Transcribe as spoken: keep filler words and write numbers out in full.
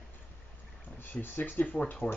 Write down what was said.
Let's see, sixty-four torches.